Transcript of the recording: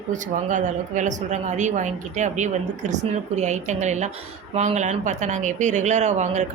போச்சு, வாங்காத அளவுக்கு விலை சொல்கிறாங்க. அதையும் வாங்கிக்கிட்டு அப்படியே வந்து கிருஷ்ணருக்குரிய ஐட்டங்கள் எல்லாம் வாங்கலான்னு பார்த்தா, நாங்கள் எப்பயும் ரெகுலராக வாங்குற.